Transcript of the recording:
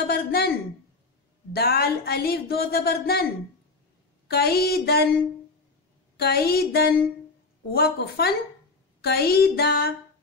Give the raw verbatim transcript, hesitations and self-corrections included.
ज़बर दन, दाल अलिफ दो ज़बर दन, कैदन, कैदन, वक्फन कैदा।